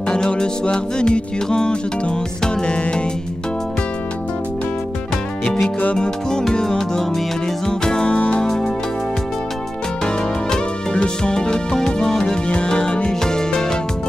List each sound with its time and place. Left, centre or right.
0.1 s music: centre
5.9 s music: centre
10.0 s music: left